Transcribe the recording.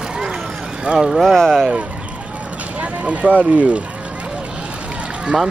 All right. I'm proud of you. Mom.